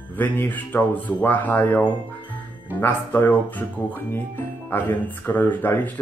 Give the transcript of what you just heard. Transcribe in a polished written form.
Wyniszczą, złachają, nastoją przy kuchni, a więc skoro już daliście